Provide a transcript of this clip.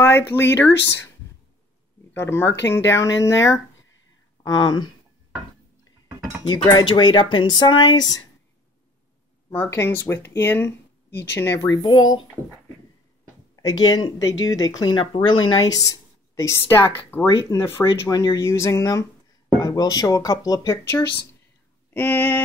5 liters. You got a marking down in there. You graduate up in size. Markings within each and every bowl. Again, they clean up really nice. They stack great in the fridge when you're using them. I will show a couple of pictures. And